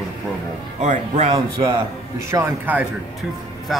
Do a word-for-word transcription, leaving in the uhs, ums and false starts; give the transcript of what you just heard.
The Pro Bowl. All right, Browns, uh, DeShone Kizer, two thousand.